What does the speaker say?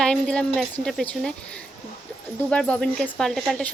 Time দিলাম মেশিনটার পেছনে, দুবার ববিন কেস পাল্টে পাল্টে।